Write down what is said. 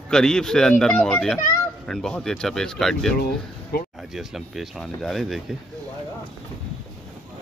करीब से अंदर मोड़ दिया फ्रेंड, बहुत ही अच्छा पेच काट दिया। हाजी असलम पेच उड़ाने जा रहे हैं, देखिए।